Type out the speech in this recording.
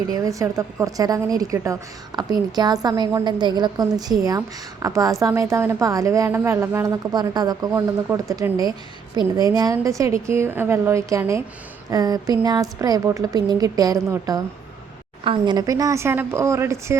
Video വെച്ചെടുത്തപ്പോൾ കുറച്ച് നേരം അങ്ങനെ ഇരിക്കും കേട്ടോ. അപ്പോൾ എനിക്ക് ആ സമയം കൊണ്ട് എന്തെങ്കിലുമൊക്കെ ഒന്ന് ചെയ്യാം. അപ്പോൾ ആ സമയത്ത് അവന് പാല് വേണം വെള്ളം വേണം എന്നൊക്കെ പറഞ്ഞിട്ട് അതൊക്കെ കൊണ്ടുവന്ന് കൊടുത്തിട്ടുണ്ട്. പിന്നെ ഞാൻ എന്റെ ചെടിക്ക് വെള്ളം ഒഴിക്കുകയാണ്. പിന്നെ ആ സ്പ്രേ ബോട്ടിൽ പിന്നെയും കിട്ടിയായിരുന്നു കേട്ടോ. അങ്ങനെ പിന്നെ ആശാനെ ബോറടിച്ച്.